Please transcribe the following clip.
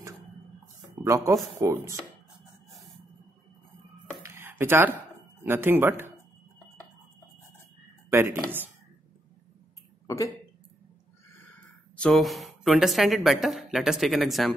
Block of codes, which are nothing but parities. Okay, so to understand it better, let us take an example.